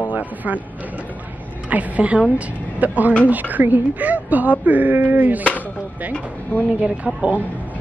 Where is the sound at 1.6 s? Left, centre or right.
Right.